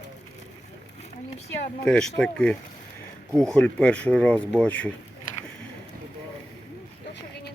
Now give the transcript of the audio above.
Они все одно Теж таки кухоль перший раз бачу. То, что.